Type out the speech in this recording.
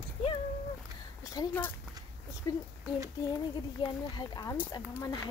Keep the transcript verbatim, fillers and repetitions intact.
Ja. Ich kann nicht mal. Ich bin diejenige, die gerne halt abends einfach mal eine halbe